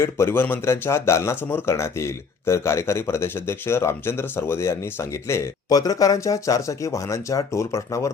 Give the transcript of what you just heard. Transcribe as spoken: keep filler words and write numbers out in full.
परिवहन मंत्र्यांच्या दालनासमोर करण्यात येईल. तर कार्यकारी प्रदेशाध्यक्ष रामचंद्र सरवदे यांनी सांगितले, पत्रकारांच्या चारचाकी वाहनांच्या टोल प्रश्नावर.